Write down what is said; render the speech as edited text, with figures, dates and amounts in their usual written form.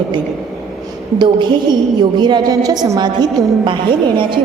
होते. दोघेही योगीराजांच्या समाधीतून बाहेर येण्याची.